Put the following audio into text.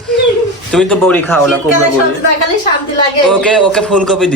তুমি তো বড়ি খাও না, কুমড়ো বড়ি। শীতকালে সবজি না খেলে শান্তি লাগে। ওকে ওকে ফুলকপি।